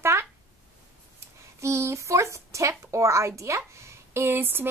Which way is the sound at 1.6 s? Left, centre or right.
Right.